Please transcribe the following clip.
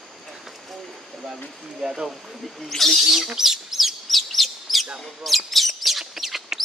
Và Vicky gà đông, Vicky.